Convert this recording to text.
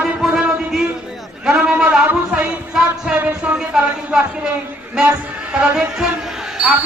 প্রধান অতিথি জনাব মোহাম্মদ আবু সাইদ সাদ সাহেবের সঙ্গে তারা কিন্তু আজকের এই ম্যাচ তারা দেখছেন।